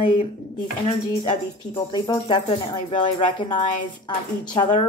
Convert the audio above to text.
These energies of these people, they both definitely really recognize each other.